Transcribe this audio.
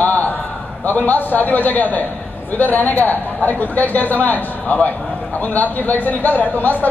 हाँ, तो अपन मस्त शादी बजा के आते हैं। तू इधर रहने का है। अरे खुद का घर समझ। हाँ भाई। अपन रात की फ्लाइट से निकल रहे हैं तो मस्त।